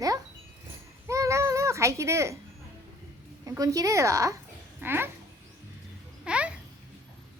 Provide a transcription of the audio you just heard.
เร็ว เร็วเร็วเร็วใครขี้ดื้อ เป็นคุณขี้ดื้อเหรอ ฮะ ฮะ